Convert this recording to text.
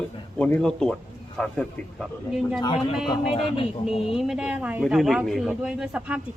วันนี้เราตรวจสารเสพติดครับ ยืนยันว่าไม่ได้หลีกหนีไม่ได้อะไร ไม่ได้หลีกหนี แต่ว่าคือ ครับ ด้วยสภาพจิต